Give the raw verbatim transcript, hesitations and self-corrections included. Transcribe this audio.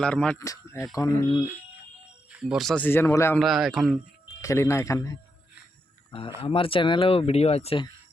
খেলার মাঠ। এখন বর্ষা সিজন বলে আমরা এখন খেলি না এখানে। আর আমার চ্যানেলেও ভিডিও আছে।